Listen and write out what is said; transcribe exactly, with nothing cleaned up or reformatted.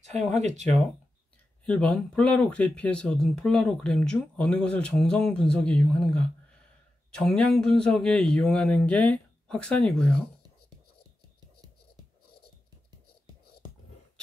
사용하겠죠. 일 번 polarography에서 얻은 polarogram 중 어느 것을 정성 분석에 이용하는가? 정량 분석에 이용하는 게 확산이고요.